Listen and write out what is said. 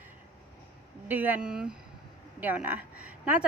เดือน เดี๋ยวนะ น่าจะ